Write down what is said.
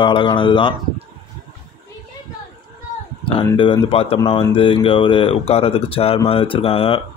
அழகானது தான். அண்டு வந்து பார்த்தோம்னா வந்து இங்கே ஒரு உட்கார்றதுக்கு சேர் மாதிரி வச்சுருக்காங்க.